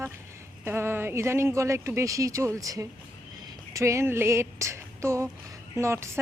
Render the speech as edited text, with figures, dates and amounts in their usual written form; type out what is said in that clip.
ইদানিংকালে একটু বেশিই চলছে। ট্রেন লেট তো নর্থ।